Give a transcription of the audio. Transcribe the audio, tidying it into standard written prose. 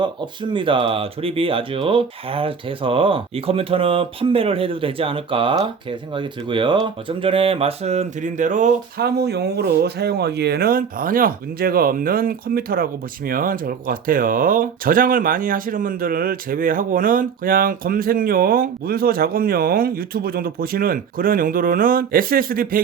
없습니다. 조립이 아주 잘 돼서 이 컴퓨터는 판매를 해도 되지 않을까 이렇게 생각이 들고요. 좀 전에 말씀드린 대로 사무용으로 사용하기에는 전혀 문제가 없는 컴퓨터라고 보시면 좋을 것 같아요. 저장을 많이 하시는 분들을 제외하고는 그냥 검색용, 문서 작업용, 유튜브 정도 보시는 그런 용도로는 SSD.